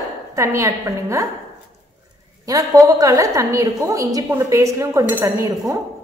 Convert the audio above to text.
தண்ணி ஆட் பண்ணுங்க. ஏன்னா கோவக்காயில் தண்ணி இருக்கும், இஞ்சி பூண்டு பேஸ்ட்லேயும் கொஞ்சம் தண்ணி இருக்கும்.